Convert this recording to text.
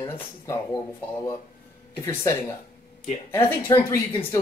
That's not a horrible follow-up if you're setting up. Yeah. And I think turn 3 you can still